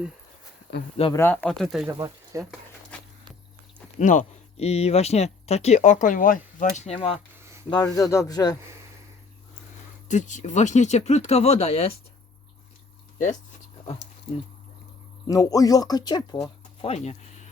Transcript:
Dobra, o tutaj zobaczcie. No i właśnie taki okoń właśnie ma bardzo dobrze. Tu właśnie cieplutka woda jest. Jest? O, nie. No o, jaka ciepło. Fajnie.